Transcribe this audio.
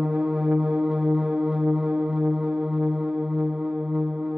(no speech)